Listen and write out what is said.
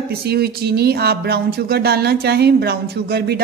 पिसी हुई चीनी, आप ब्राउन शुगर डालना चाहें ब्राउन शुगर भी।